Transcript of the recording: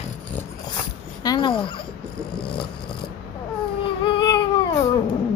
Ano?